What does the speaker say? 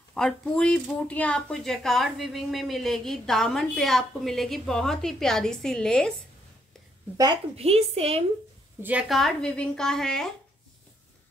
और पूरी बूटियां आपको जैकार्ड वीविंग में मिलेगी। दामन पे आपको मिलेगी बहुत ही प्यारी सी लेस। बैक भी same jacquard weaving का है।